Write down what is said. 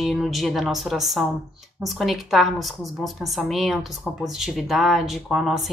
No dia da nossa oração, nos conectarmos com os bons pensamentos, com a positividade, com a nossa